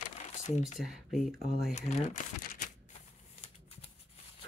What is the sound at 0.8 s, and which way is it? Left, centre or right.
Speech, centre.